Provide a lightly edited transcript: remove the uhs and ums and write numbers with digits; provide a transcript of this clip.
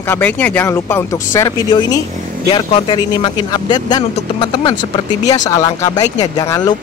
Alangkah baiknya jangan lupa untuk share video ini biar konten ini makin update, dan untuk teman-teman seperti biasa alangkah baiknya jangan lupa.